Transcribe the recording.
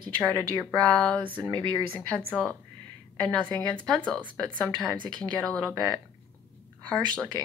You try to do your brows and maybe you're using pencil, and nothing against pencils, but sometimes it can get a little bit harsh looking.